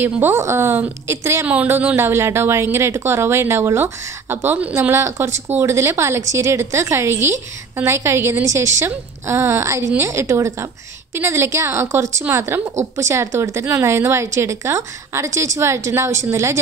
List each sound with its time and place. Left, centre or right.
0.0 s a woman's voice: right
1.4 s speech: right
2.0 s a woman's voice: right
4.9 s a woman's voice: right